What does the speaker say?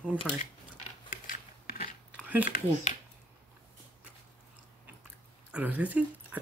I'm sorry. It's cool.